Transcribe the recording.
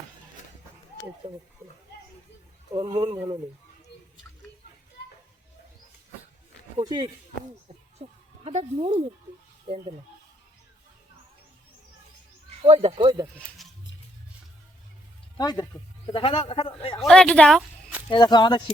ওর মন ভালো নেই। কৌশিক। আদা নরম একটু। ওই দেখো, ওই দেখো, ওই দেখো, দেখা দাও, দেখা দাও। একটু দাও। এই দেখো আমাদের।